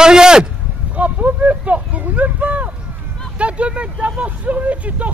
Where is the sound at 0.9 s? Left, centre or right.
Right.